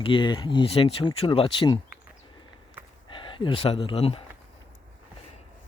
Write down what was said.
여기에 인생 청춘을 바친 열사들은.